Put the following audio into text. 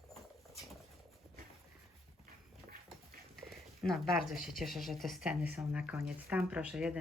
No, bardzo się cieszę, że te sceny są na koniec. Tam proszę, jeden.